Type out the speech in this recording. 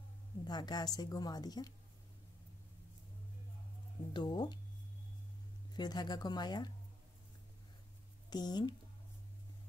धागा ऐसे घुमा दिया, 2, फिर धागा घुमाया, 3।